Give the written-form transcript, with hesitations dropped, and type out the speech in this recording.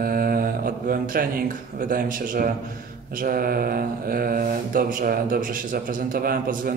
Odbyłem trening. Wydaje mi się, że dobrze się zaprezentowałem pod względem.